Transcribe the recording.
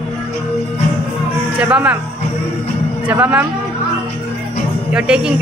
Jeba ma'am, Jeba ma'am, you are taking.